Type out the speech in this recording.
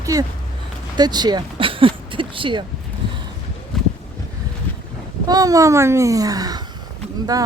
Тече. Тече. О, мама мія. Да.